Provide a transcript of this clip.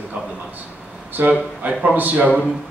A couple of months. So I promise you I wouldn't.